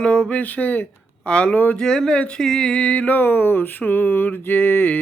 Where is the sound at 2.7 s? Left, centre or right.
Left.